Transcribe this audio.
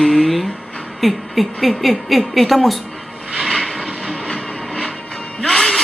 Thamuz.